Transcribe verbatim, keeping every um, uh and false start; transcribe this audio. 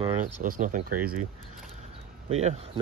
On it, so it's nothing crazy. But yeah.